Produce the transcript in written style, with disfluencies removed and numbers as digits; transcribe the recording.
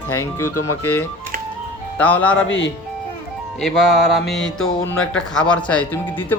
Thank you তোমাকে। তাহলে আরবি, এবার আমি তো অন্য একটা খাবার চাই, তুমি কি দিতে?